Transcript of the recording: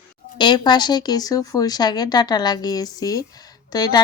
এই পাশে কিছু পুঁই শাকের ডাঁটা লাগিয়েছি। তো এই।